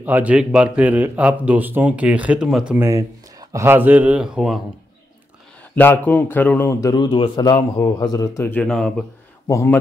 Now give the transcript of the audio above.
आज एक बार फिर आप दोस्तों की खिदमत में हाज़िर हुआ हूँ। लाखों करोड़ों दरूद व सलाम हो हज़रत जनाब मोहम्मद।